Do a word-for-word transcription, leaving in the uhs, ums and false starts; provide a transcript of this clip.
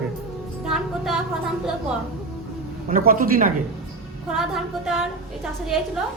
ধান পোতা, খরা ধান পোতার পর। মানে কতদিন আগে? খরা ধান পোতার এই চাষে দিয়েছিল।